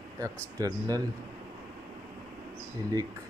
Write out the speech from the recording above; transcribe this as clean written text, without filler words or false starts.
External iliac.